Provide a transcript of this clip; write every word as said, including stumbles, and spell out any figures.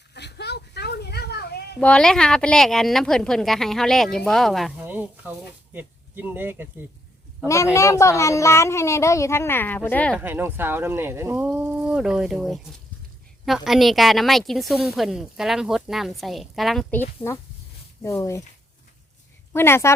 เอานี่นะเว้าเอง บ่แล้วหาเอาไปแลกอันน้ำเพิ่นเพิ่นก็ให้เฮาแลกอยู่บ่วะ ให้เขาเห็ดกินได้กะสิ แนมแนมเบิ่งอันร้านให้แน่เด้ออยู่ทางหน้าพุ่นเด้อ ไปให้น้องสาวน้ำแน่ได้ โอ้โดยโดยเนาะอันนี้การน้ำไม้กินซุ่มเพิ่นกำลังหดน้ำใส่กำลังติดเนาะโดยเมื่อหน้าสาว